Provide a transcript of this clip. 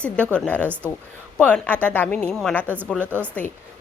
सिद्ध करणार असतो. पण आता दामिनी मनातच बोलत असते.